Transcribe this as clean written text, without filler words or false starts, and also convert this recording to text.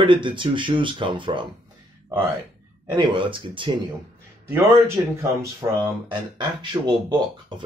Where did the two shoes come from? All right. Anyway, let's continue. The origin comes from an actual book of